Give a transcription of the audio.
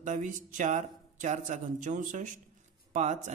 27, 4, 4चा घन 64, 5.